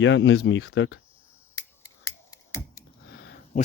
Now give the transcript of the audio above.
Я не зміг, так?